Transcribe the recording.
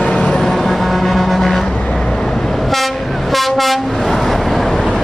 (no speech)